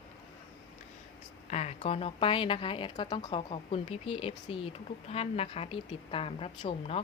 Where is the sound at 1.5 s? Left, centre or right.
Left.